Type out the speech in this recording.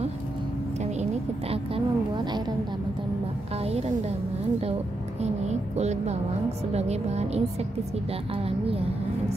Kali ini kita akan membuat air rendaman daun ini kulit bawang sebagai bahan insektisida alami ya.